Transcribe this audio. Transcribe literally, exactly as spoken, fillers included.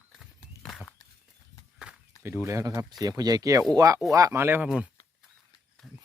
ครับ ไปดูแล้วนะครับ เสียงพ่อใหญ่แก้วอุอะอุอะมาแล้วครับนุ่น